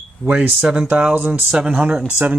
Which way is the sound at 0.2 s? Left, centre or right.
Right.